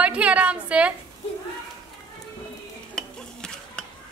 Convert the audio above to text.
बैठी आराम से।